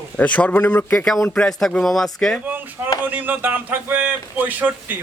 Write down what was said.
সর্বনিম্ন কেমন প্রাইস থাকবে মামা আজকে? এবং সর্বনিম্ন দাম থাকবে 65।